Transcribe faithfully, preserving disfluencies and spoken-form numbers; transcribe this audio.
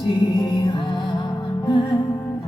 않네.